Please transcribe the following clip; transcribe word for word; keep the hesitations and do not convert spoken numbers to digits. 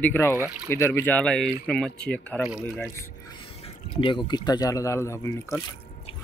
दिख रहा होगा, इधर भी जाला है, इसमें मच्छी एक खराब हो गई गाइस। देखो कितना जाला डाला था अपन ने कल।